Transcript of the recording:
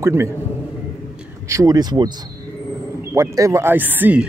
With me through these woods. Whatever I see.